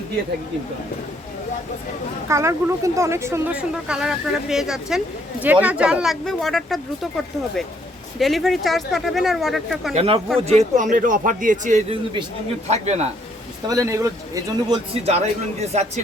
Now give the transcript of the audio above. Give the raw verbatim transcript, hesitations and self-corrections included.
দিয়ে থাকি কিন্তু। কালারগুলো কিন্তু অনেক সুন্দর সুন্দর কালার আপনারা পেয়ে যাচ্ছেন। যেটা যার লাগবে অর্ডারটা দ্রুত করতে হবে, ডেলিভারি চার্জ পাঠাবেন আর অর্ডারটা কেন আপু, যেহেতু আমরা এটা অফার দিয়েছি, এই জন্য বেশি দিন কিন্তু থাকবে না, বুঝতে পারলেন? এগুলো এই জন্য বলছি, যারা এগুলো নিতে চাচ্ছেন।